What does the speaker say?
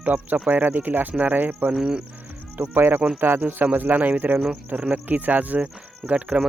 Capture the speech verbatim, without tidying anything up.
टॉपचा पायरा देखील असणार आहे, पण तो पायरा कोणता अजून समजला नाही मित्रांनो. तर नक्कीच आज गट क्रमांक.